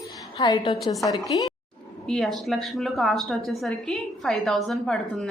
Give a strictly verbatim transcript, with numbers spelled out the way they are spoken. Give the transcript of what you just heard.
Height వచ్చేసరికి. ఈ అష్టలక్ష్మిలో cost వచ్చేసరికి ఫైవ్ థౌజండ్ పడుతుంది.